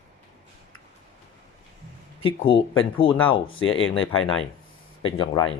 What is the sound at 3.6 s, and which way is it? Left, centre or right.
Speech, left.